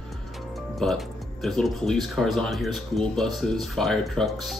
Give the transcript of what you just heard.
But there's little police cars on here, school buses, fire trucks.